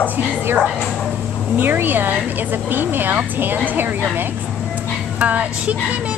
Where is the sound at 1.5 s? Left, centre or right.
Right.